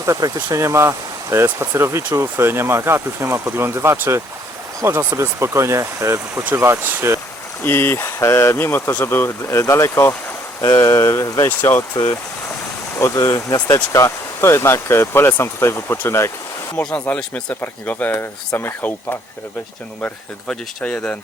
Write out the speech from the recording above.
Tutaj praktycznie nie ma spacerowiczów, nie ma gapiów, nie ma podglądywaczy. Można sobie spokojnie wypoczywać i mimo to, że był daleko wejście od miasteczka, to jednak polecam tutaj wypoczynek. Można znaleźć miejsce parkingowe w samych chałupach, wejście numer 21.